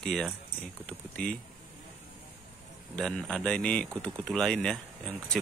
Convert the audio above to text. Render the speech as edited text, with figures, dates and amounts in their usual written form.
Ya, ini kutu putih. Dan ada ini kutu-kutu lain ya, yang kecil.